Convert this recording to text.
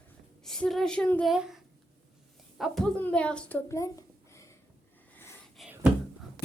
Sıra şimdi. Yapalım beyaz topla.